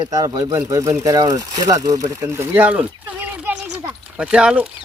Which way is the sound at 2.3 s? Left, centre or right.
Right.